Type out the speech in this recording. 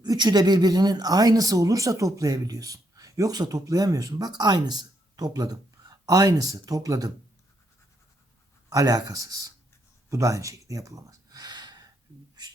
Üçü de birbirinin aynısı olursa toplayabiliyorsun. Yoksa toplayamıyorsun. Bak aynısı topladım. Aynısı topladım. Alakasız. Bu da aynı şekilde yapılamaz.